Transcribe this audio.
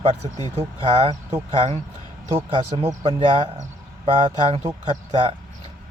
Passati dukkhaṃ dukkhasamuppādaṃ dukkhassa